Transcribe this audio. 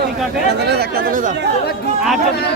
আর।